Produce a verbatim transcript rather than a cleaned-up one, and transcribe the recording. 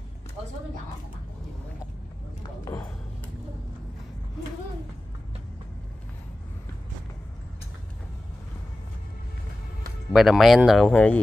Con số nó nhỏ, con mặc cũng vừa. Spiderman rồi hay gì?